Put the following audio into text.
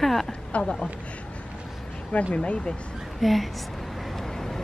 Cat. Oh, that one. Reminds me of Mavis. Yes.